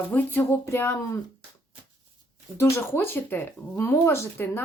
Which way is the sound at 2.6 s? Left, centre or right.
Left.